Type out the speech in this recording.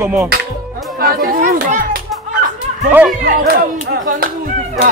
Comment? Oh.